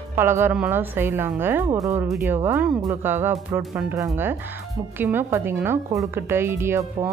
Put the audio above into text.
பலகாரமெல்லாம் செய்யலாங்க. ஒரு ஒரு வீடியோவாக உங்களுக்காக அப்லோட் பண்ணுறாங்க. முக்கியமாக பார்த்திங்கன்னா கொழுக்கட்டை, இடியாப்பம்.